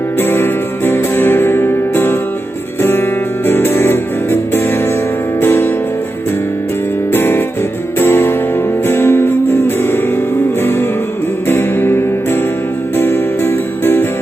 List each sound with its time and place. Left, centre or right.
0.2 s music: left
3.4 s music: left
7.1 s music: left